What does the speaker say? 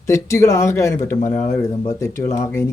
തെറ്റുകൾ ആർക്കായാലും പറ്റും. മലയാളം എഴുതുമ്പോൾ തെറ്റുകൾ ആർക്കും.